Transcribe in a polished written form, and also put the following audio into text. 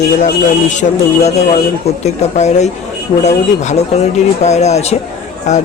গেলে আপনারা নিঃসন্দেহে উড়াতে পারবেন। প্রত্যেকটা পায়রাই মোটামুটি ভালো কোয়ালিটিরই পায়রা আছে। আর।